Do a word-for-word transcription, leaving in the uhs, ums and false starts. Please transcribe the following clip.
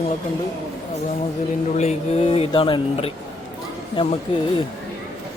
ഉണ്ട്. അപ്പോൾ നമുക്ക് ഇതിന്റെ ഉള്ളിലേക്ക് ഇതാണ് എൻട്രി. നമുക്ക്.